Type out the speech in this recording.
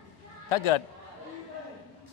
ถ้าเกิด